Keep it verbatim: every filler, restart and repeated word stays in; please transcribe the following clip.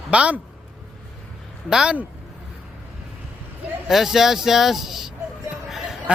Bam! Done. Yes yes yes.